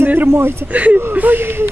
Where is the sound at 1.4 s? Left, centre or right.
Right.